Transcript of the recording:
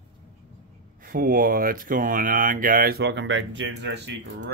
What's going on, guys? Welcome back to James RC Garage.